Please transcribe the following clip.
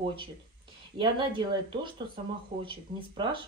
Хочет. И она делает то, что сама хочет, не спрашивая.